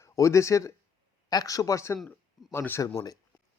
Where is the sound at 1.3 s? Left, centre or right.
Left.